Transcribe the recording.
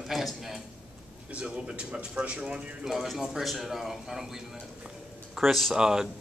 Passing game. Is it a little bit too much pressure on you? No, there's no pressure at all. I don't believe in that. Chris,